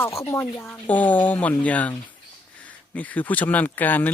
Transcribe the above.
คือหม่อนยาง โอ้หม่อนยาง นี่คือผู้ชำนาญการใน